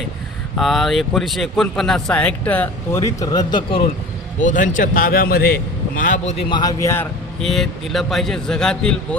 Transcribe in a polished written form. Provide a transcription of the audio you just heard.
1949चा act त्वरित रद्द करून बौद्धांच्या ताब्यामध्ये महाबोधी महाविहार हे दिलं पाहिजे. जगातील.